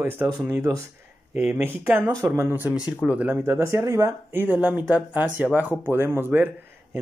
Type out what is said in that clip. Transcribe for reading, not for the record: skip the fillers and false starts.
Estados Unidos mexicanos, formando un semicírculo de la mitad hacia arriba, y de la mitad hacia abajo podemos ver.